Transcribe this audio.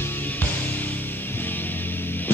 (no speech)